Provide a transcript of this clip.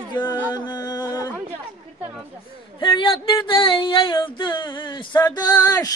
Canı. Feryat birden yayıldı sardaş.